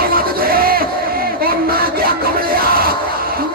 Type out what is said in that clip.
ودھ دیو۔ او میں کہیا کملیا۔